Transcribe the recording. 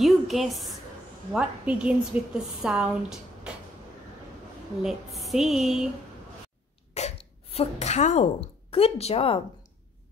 You guess what begins with the sound K? Let's see. K for cow. Good job.